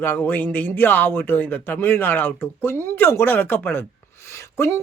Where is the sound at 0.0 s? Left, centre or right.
Left.